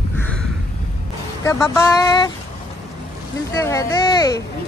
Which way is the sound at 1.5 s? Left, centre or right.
Centre.